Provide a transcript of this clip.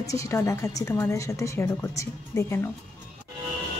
সেটাও দেখাচ্ছি তোমাদের সাথে, শেয়ারও করছি, দেখে নাও।